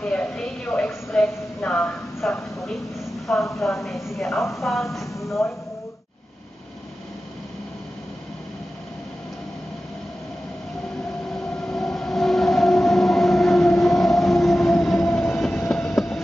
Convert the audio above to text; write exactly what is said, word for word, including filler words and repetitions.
Der Regio-Express nach Sankt Moritz, fahrplanmäßige Abfahrt neun Uhr.